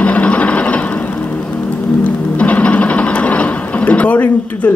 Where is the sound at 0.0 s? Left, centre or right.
Centre.